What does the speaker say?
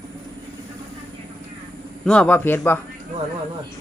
นัวบ่เผ็ดบ่ นัวนัวนัว